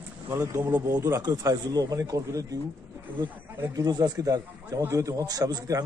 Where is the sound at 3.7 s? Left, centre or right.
Right.